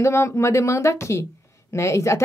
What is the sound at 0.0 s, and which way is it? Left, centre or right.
Speech, left.